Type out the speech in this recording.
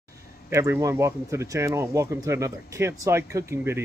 Everyone, welcome to the channel and welcome to another campsite cooking video.